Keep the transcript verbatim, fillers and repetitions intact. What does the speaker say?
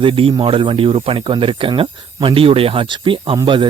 D model வண்டி விற்பனைக்கு வந்திருக்குங்க. வண்டியுடைய ஹெச்பி ஐம்பது.